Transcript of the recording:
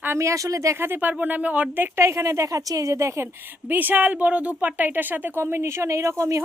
আমি আসলে দেখাতে পারবো না, আমি অর্ধেকটা এখানে দেখাচ্ছি। এই যে দেখেন বিশাল বড় দুপাট্টা, এটার সাথে কম্বিনেশন এইরকমই।